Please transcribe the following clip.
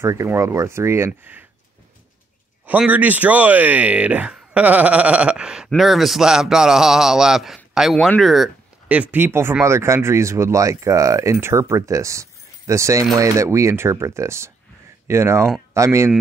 Freaking World War III and hunger destroyed. Nervous laugh, not a ha-ha laugh. I wonder if people from other countries would like interpret this the same way that we interpret this. You know, I mean,